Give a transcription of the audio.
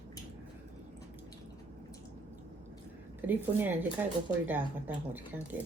แคลิฟอร์เนียสิไคกว่าฟลอริดา ข้อยตามข้อยสังเกต